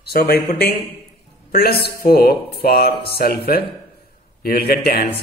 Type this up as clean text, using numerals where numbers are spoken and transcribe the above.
So by putting plus 4 for sulfur, we will get the answer.